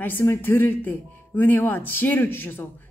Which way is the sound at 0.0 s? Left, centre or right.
Left.